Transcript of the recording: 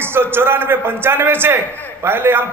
1994-95 से पहले हम।